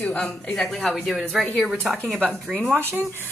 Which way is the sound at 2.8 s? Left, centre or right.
Right.